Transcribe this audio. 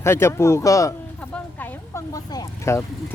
ถ้าจะปูก็ ถ้าเบิ่งไก่มันเบิ่งบ่แซ่บ ครับ